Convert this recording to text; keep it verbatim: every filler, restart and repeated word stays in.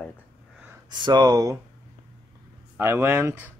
So I went.